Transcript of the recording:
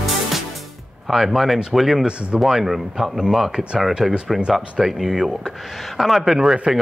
Hi, my name's William. This is the Wine Room, Putnam Market, Saratoga Springs, upstate New York. And I've been riffing